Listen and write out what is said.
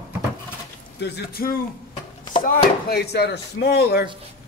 There's the two side plates that are smaller.